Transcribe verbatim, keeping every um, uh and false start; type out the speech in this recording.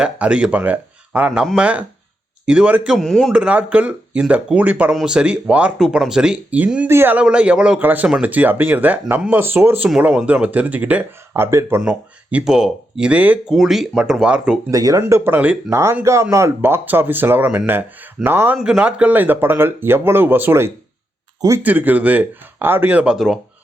அறிவிப்பாங்க. ஆனால் நம்ம இதுவரைக்கும் மூன்று நாட்கள் இந்த கூலி படமும் சரி, வார் டூ படம் சரி, இந்திய அளவில் எவ்வளவு கலெக்ஷன் பண்ணுச்சு அப்படிங்கிறத நம்ம சோர்ஸ் மூலம் வந்து நம்ம தெரிஞ்சுக்கிட்டு அப்டேட் பண்ணோம். இப்போது இதே கூலி மற்றும் வார் டூ இந்த இரண்டு படங்களில் நான்காம் நாள் பாக்ஸ் ஆஃபீஸ் நிலவரம் என்ன, நான்கு நாட்களில் இந்த படங்கள் எவ்வளவு வசூலை குவித்திருக்கிறது அப்படிங்கிறத பார்த்துருவோம்.